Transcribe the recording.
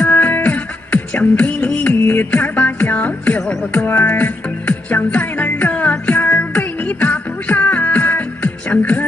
儿，想陪你雨天把小酒盹儿，想在那热天儿为你打蒲扇，想和。